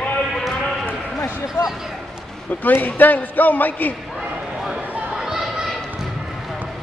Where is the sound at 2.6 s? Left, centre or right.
Left.